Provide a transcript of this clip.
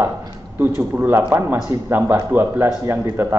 78, masih ditambah 12 yang ditetapkan.